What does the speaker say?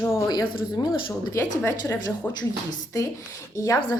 Я зрозуміла, що о 9 вечора я вже хочу їсти, і я взагалі.